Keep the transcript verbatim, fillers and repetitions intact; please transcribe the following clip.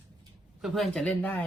เพื่อนๆจะเล่นได้